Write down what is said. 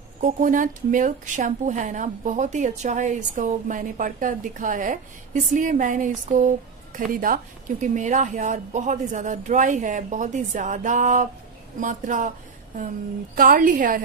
Coconut milk shampoo है ना, बहुत ही अच्छा है। इसको मैंने पढ़कर दिखा है, इसलिए मैंने इसको खरीदा क्योंकि मेरा हेयर बहुत ही ज़्यादा ड्राई है, बहुत ही ज़्यादा मात्रा कर्ली हेयर।